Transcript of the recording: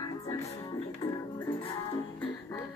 To make it through the night.